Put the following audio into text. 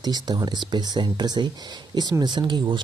Satish Dhawan space centre से। इस mission की घोषणा।